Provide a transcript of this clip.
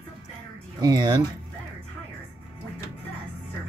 And